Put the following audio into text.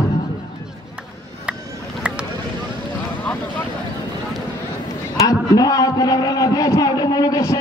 ᱟᱨ ᱱᱚᱣᱟ ᱠᱞᱟᱵ ᱨᱮᱱ ᱚᱫᱷᱭᱚᱠᱥ ᱟᱹᱰᱤ ᱢᱩᱞᱩᱠ।